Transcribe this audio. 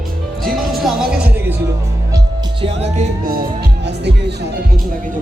যে মানুষটা আমাকে ছেড়ে গেছিল, সে আমাকে আজ থেকে 7-8 বছর আগে।